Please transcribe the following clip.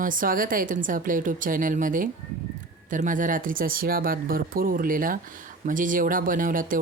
स्वागत आहे तुमचं आपल्या यूट्यूब चॅनलमध्ये. तर माझा रात्रीचा शिळा भात भरपूर उरलेला, म्हणजे जेवढा बनवला तेवढा.